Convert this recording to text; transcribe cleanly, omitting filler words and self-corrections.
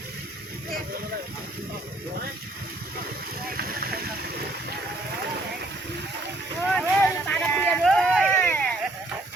โอ้ย ปลาตะเพียนเว้ย